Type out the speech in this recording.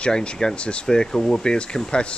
Exchange against this vehicle will be as competitive.